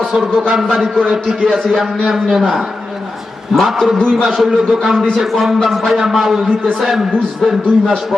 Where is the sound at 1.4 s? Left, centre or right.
Centre.